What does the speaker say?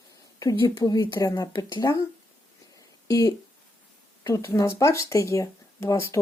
Тоді повітряна петля, і тут у нас, бачите, є два.